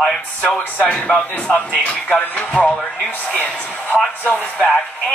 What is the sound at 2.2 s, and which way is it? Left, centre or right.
Speech, left.